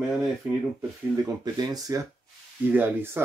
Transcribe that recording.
Me van a definir un perfil de competencias idealizado.